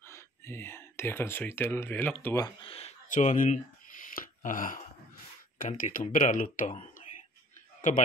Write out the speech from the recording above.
Ih te kan sawi tel ve lawk duh a chuanin ah kan tih tum berah lut tawh ang. Ka.